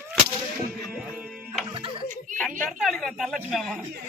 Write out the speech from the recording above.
அந்த இடத்த அடிக்கிறான் தள்ளட்சுமி அவன்.